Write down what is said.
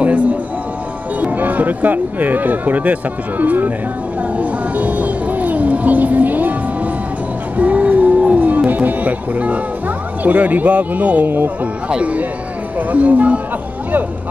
ね。それか、これで削除ですね。もう一回これを、これはリバーブのオンオフ。はい。